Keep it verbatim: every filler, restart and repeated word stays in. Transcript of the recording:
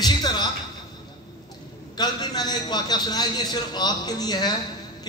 इसी तरह कल भी मैंने एक वाक़या सुनाया, ये सिर्फ आपके लिए है।